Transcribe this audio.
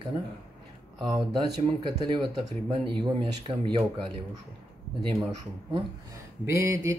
کنه. او دا چې موږ کتلې وه، تقریبا یوه میاشت کم یو کال یې وشو د دې ماشوم. بیا دې.